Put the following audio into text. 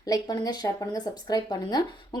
Like பண்ணுங்கள், share பண்ணுங்கள், subscribe பண்ணுங்கள்.